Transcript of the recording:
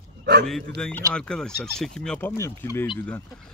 Lady'den arkadaşlar çekim yapamıyorum ki Lady'den.